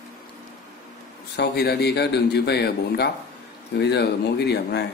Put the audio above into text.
Sau khi đã đi các đường chữ V ở bốn góc thì bây giờ mỗi cái điểm này.